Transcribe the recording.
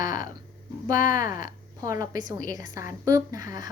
ว่าพอเราไปส่งเอกสารปุ๊บนะคะ